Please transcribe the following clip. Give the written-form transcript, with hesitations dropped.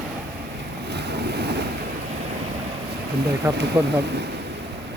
เป็นไงครับทุกคนครับ